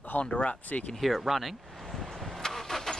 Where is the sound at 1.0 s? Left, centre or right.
Centre.